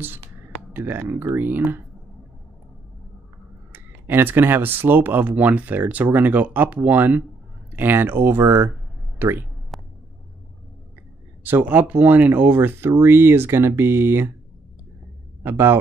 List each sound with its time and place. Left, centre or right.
0.7 s speech: right
3.7 s speech: right
9.7 s a sound: centre
11.4 s speech: right
15.4 s speech: right